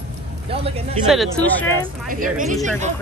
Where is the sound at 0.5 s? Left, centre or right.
Centre.